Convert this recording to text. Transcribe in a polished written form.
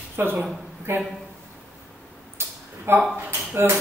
算出来，OK。好。